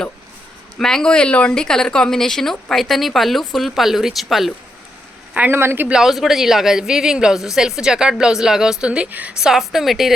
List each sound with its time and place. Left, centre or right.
0.8 s speech: centre
5.5 s speech: right
5.9 s speech: centre
9.4 s speech: centre